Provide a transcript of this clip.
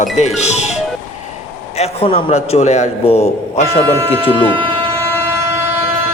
বাংলাদেশ। এখন আমরা চলে আসব অসাধারণ কিছু লুক।